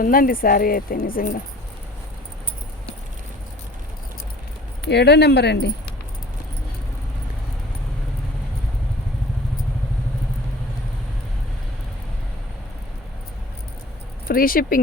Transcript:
ఉందండి శారీ అయితే నిజంగా. ఏడో నెంబర్ అండి. Free shipping.